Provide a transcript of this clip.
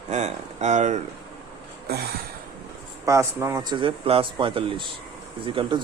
হ্যাঁ, আর 5 নং হচ্ছে যে plus 45 is equal to.